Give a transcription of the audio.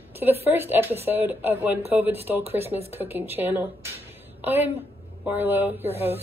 To the first episode of When COVID Stole Christmas Cooking Channel. I'm Marlo, your host.